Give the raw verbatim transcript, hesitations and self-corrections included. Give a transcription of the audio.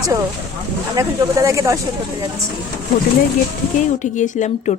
আমরা এখন যোগদাদাকে দর্শন করতে যাচ্ছি। হোটেলের গেট থেকেই উঠে গিয়েছিলাম।